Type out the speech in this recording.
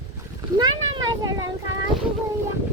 નાના માછલા ખાવા.